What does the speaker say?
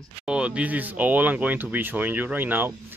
So this is all I'm going to be showing you right now.